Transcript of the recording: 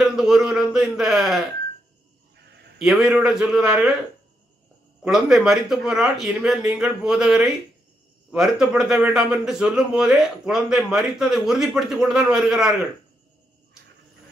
இருந்து ஒருவர் வந்து இந்த எவருடன் சொல்கிறார்கள், குழந்தை மரித்து போனால் இனிமேல் நீங்கள் போதகரை வருத்தப்படுத்த வேண்டாம் என்று சொல்லும் போதே குழந்தை மரித்ததை உறுதிப்படுத்திக் கொண்டுதான் வருகிறார்கள்.